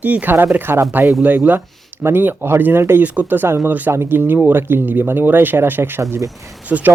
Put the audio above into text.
কি খারাপের খারাপ ভাই এগুলা এগুলা মানে অরিজিনালটা ইউজ করতেছে। আমি মনে করছি আমি কিল নিব, ওরা কিল নিবে, মানে ওরাই সেরা শেখ সাজবে। সো।